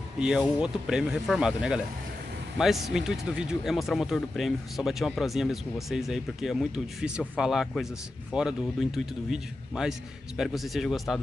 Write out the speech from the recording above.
E é o outro Prêmio reformado, né, galera? Mas o intuito do vídeo é mostrar o motor do Prêmio. Só bati uma prosinha mesmo com vocês aí, porque é muito difícil falar coisas fora do intuito do vídeo. Mas espero que vocês tenham gostado.